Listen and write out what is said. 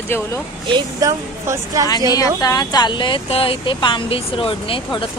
जेवलो. एकदम first class. आणि आता चाललोय तर इथे पाम बीच रोडने थोडं.